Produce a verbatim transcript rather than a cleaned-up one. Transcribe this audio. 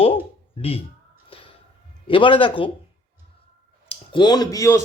D. এবারে দেখো, কোণ বিও।